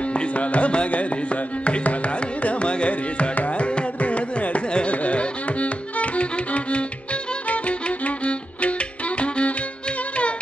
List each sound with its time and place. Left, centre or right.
0.1 s carnatic music: left
7.4 s music: left